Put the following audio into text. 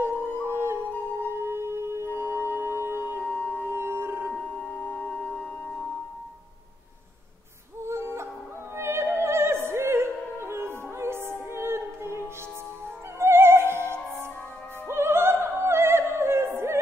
Von einer Sünde weiß er nichts, nichts, von einer